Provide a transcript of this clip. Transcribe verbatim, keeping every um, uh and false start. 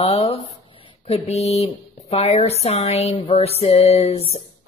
Could be fire sign versus